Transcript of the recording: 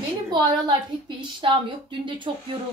Benim bu aralar pek bir iştahım yok. Dün de çok yoruldum.